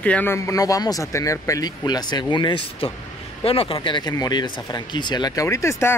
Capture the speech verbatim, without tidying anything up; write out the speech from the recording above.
Que ya no, no vamos a tener películas según esto. Pero no creo que dejen morir esa franquicia. La que ahorita está.